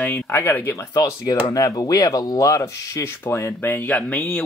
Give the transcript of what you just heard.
I gotta get my thoughts together on that, but we have a lot of shish planned, man. You got Mania